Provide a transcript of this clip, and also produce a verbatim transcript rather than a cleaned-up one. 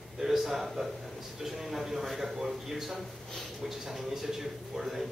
There is a, an institution in Latin America called IIRSA, which is an initiative for the